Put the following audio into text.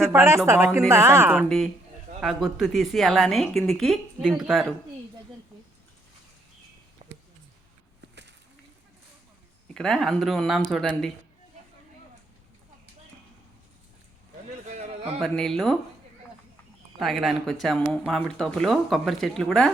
దాంట్లో బాగుంది అనేసి అనుకోండి, ఆ గొత్తు తీసి అలానే కిందికి దింపుతారు. ఇక్కడ అందరూ ఉన్నాం చూడండి. కొబ్బరి నీళ్ళు తాగడానికి వచ్చాము. మామిడి తోపులో కొబ్బరి చెట్లు కూడా.